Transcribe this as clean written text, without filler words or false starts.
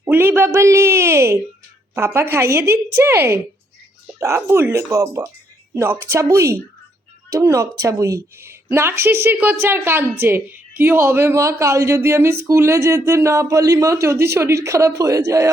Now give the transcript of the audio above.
উলি বাবালি, পাপা খাইয়ে দিচ্ছে। তা বললে বাবা, নকশা বুই, তুমি নকশা বুই। নাক শিরশির করছে আর কাঁদছে। কি হবে মা, কাল যদি আমি স্কুলে যেতে না পারি মা, যদি শরীর খারাপ হয়ে যায়।